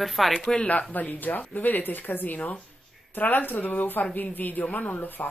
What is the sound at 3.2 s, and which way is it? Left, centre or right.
Speech, left.